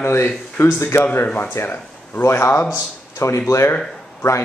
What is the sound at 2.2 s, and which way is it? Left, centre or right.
Speech, left.